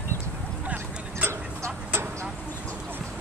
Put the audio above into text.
Not a girl that just soccer is not cool.